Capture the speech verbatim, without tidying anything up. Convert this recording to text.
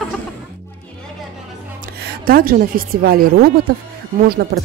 Также на фестивале роботов можно